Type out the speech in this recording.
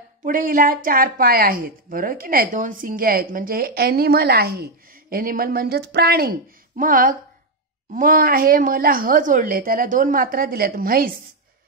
पुढे हिला चार पाय आहेत, बरोबर की नाही? दोन शिंगे आहेत, म्हणजे हे ॲनिमल आहे. ॲनिमल म्हणजेच प्राणी. मग म आहे, मला ह जोडले, त्याला दोन मात्रा दिल्यात, म्हैस.